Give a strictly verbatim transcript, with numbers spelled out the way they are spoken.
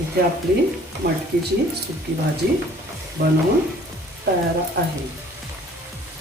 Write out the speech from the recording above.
इथे आपली मटकीची सुकी भाजी बनवून तयार आहे.